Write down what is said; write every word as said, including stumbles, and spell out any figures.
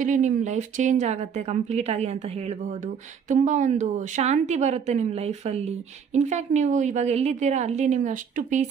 ನಿಮ್ಮ life change ಆಗುತ್ತೆ ಕಂಪ್ಲೀಟಾಗಿ ಅಂತ ಹೇಳಬಹುದು. ತುಂಬ ಒಂದು ಶಾಂತಿ ಬರುತ್ತೆ ನಿಮ್ಮ ಲೈಫಲ್ಲಿ. ಇನ್ಫ್ಯಾಕ್ಟ್ ನೀವು ಇವಾಗ ಎಲ್ಲಿದ್ದೀರಾ ಅಲ್ಲಿ ನಿಮ್ಗೆ ಅಷ್ಟು ಪೀಸ್.